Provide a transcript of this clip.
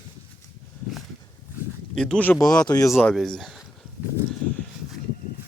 І дуже багато є зав'язі.